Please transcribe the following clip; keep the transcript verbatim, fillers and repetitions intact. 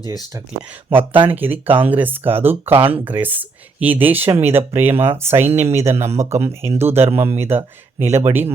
చేసినట్లే. మొత్తానికి ఇది కాంగ్రెస్ కాదు, కాన్గ్రెస్. ఈ దేశం మీద ప్రేమ, సైన్యం మీద నమ్మకం, హిందూ ధర్మం మీద నిలబడి.